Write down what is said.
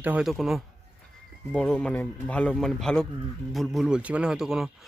এটা হয়তো কোনো বড় মানে ভালো ভুল বলছি, মানে হয়তো কোনো।